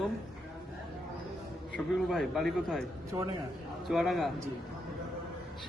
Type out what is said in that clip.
শফিকুল ভাই, বাড়ি কোথায়? চুয়াডাঙ্গা। চুয়াডাঙ্গা। জি।